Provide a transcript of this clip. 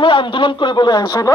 আন্দোলন কৰিবলৈ আহিছো ন।